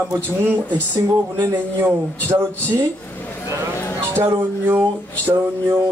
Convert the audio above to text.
Kimu ekisinga obunene ennyo, kitalo ki? Kitalo nnyo, kitalo nnyo.